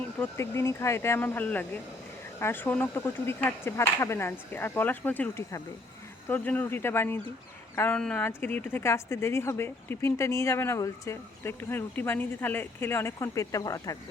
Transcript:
প্রত্যেক দিনই খাই, এটাই আমার ভালো লাগে। আর সৌনক তো কচুরি খাচ্ছে, ভাত খাবে না আজকে। আর পলাশ বলছে রুটি খাবে, তোর জন্য রুটিটা বানিয়ে দিই, কারণ আজকে ডিউটি থেকে আসতে দেরি হবে, টিফিনটা নিয়ে যাবে না বলছে, তো একটুখানি রুটি বানিয়ে দিই, তাহলে খেলে অনেকক্ষণ পেটটা ভরা থাকবে।